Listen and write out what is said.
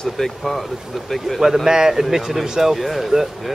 The big part of the big bit where the mayor admitted himself that.